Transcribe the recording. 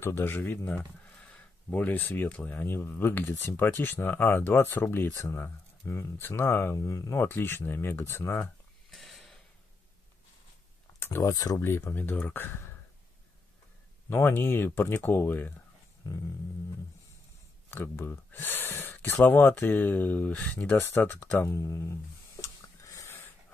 Тут даже видно более светлые. Они выглядят симпатично. А, 20 рублей цена. Цена, ну, отличная, мега цена. 20 рублей помидорок. Но они парниковые. Как бы кисловатые, недостаток там.